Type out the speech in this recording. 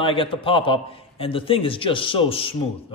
I get the pop-up, and the thing is just so smooth.